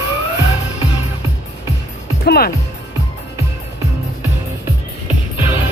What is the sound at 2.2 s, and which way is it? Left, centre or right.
Music, left.